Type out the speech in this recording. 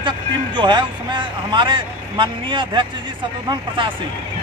Team जो है उसमें हमारे माननीय अध्यक्ष जी शत्रुघ्न प्रसाद सिंह।